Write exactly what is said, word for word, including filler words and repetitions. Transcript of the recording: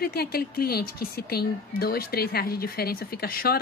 Tem aquele cliente que se tem dois, três reais de diferença fica chorando.